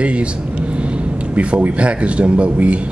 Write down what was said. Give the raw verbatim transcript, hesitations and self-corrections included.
Days before we packaged them, but we